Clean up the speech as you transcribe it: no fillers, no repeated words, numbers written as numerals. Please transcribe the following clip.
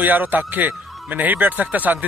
यार, वो ताके, मैं नहीं बैठ सकता शांति।